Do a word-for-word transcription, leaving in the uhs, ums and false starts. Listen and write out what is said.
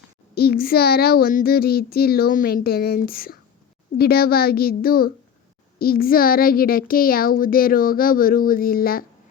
ಇಕ್ಸಾರಾ ಒಂದು ರೀತಿ low maintenance ಗಿಡವಾಗಿದ್ದು ಇಕ್ಸಾರಾ ಗಿಡಕ್ಕೆ ಯಾವುದೇ ರೋಗ ಬರುವುದಿಲ್ಲ.